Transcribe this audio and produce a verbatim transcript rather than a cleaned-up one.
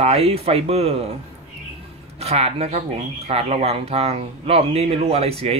ายไฟเบอร์ ขาดนะครับผมขาดระหว่างทางรอบนี้ไม่รู้อะไรเสีย